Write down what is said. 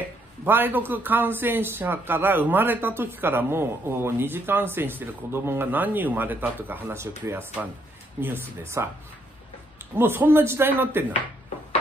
梅毒感染者から生まれた時からもう二次感染してる子供が何人生まれたとか話を今日やってたニュースでさ、もうそんな時代になってんだ。